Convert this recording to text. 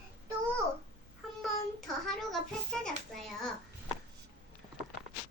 또 한 번 더 하루가 펼쳐졌어요.